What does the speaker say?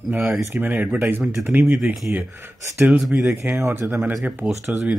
इसकी मैंने एडवर्टाइजमेंट जितनी भी देखी है, स्टिल्स भी देखे हैं और जितने मैंने इसके पोस्टर्स भी।